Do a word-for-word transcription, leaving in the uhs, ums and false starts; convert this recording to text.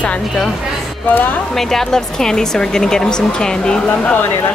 Santo. My dad loves candy, so we're gonna get him some candy. Lampone.